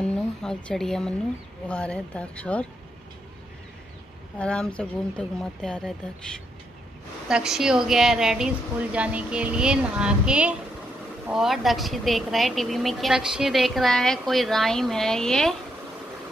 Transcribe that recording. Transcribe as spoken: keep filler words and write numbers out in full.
मन्नू अब चढ़ी है मन्नू, वो आ रहा है दक्ष और आराम से घूमते घुमाते आ रहा है दक्ष। दक्षी हो गया है रेडी स्कूल जाने के लिए नहा के। और दक्षी देख रहा है टीवी में क्या दक्षी देख रहा है, कोई राइम है ये।